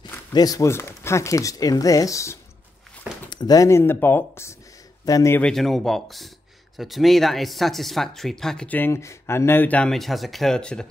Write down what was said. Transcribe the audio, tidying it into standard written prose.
This was packaged in this, then in the box, then the original box. So to me that is satisfactory packaging and no damage has occurred to the